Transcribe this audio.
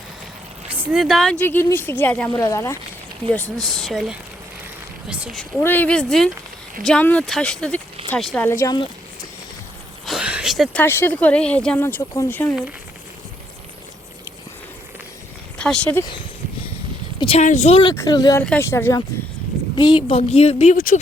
Şimdi daha önce girmiştik zaten buralara. Biliyorsunuz şöyle. Göstereyim. Orayı biz dün camla taşladık. Taşlarla camla. İşte taşladık orayı. Heyecandan çok konuşamıyorum. Taşladık. Bir tane zorla kırılıyor arkadaşlar cam. Bir bak 1,5.